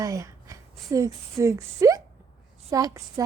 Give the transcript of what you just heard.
쓱쓱쓱 싹싹.